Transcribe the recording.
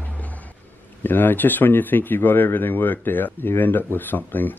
You know, just when you think you've got everything worked out, you end up with something.